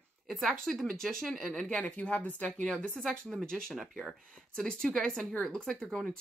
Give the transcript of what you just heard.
It's actually the Magician. And again, if you have this deck, you know, this is actually the Magician up here. So these two guys down here, it looks like they're going in